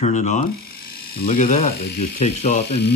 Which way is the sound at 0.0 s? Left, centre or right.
Centre.